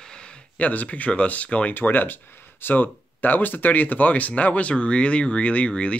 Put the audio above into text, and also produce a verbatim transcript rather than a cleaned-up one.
Yeah, there's a picture of us going to our Debs. So that was the thirtieth of August, and that was a really, really, really